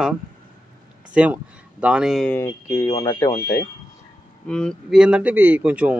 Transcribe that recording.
Same దానికి ఉన్నట్టే ఉంటాయి. ఇవి ఏంటంటే ఇవి కొంచెం.